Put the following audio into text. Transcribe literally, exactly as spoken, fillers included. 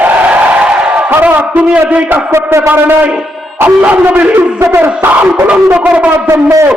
সারা দুনিয়া যেই কাজ করতে পারে নাই, আল্লাহ নবীর ইজ্জতের শান বুলন্দ করবার জন্য।